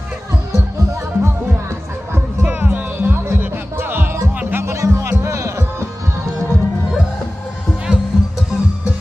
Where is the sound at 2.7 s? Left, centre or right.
Right.